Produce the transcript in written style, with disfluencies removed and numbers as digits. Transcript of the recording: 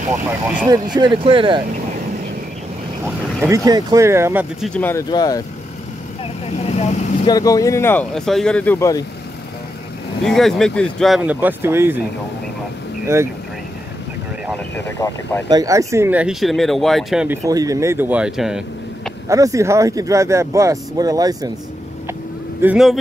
You should be able to clear that. If he can't clear that, I'm gonna have to teach him how to drive. You just gotta go in and out. That's all you gotta do, buddy. These guys make this driving the bus too easy. Like I seen that he should have made a wide turn before he even made the wide turn. I don't see how he can drive that bus with a license. There's no